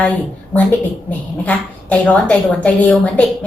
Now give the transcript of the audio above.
เหมือนเด็กๆเนี่ยเห็นไหมคะใจร้อนใจด่วนใจเร็วเหมือนเด็ก